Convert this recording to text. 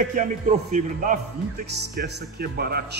Aqui a microfibra da Vintex, que essa aqui é baratinha.